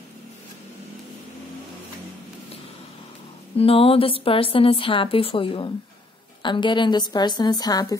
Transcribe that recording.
No, this person is happy for you. I'm getting this person is happy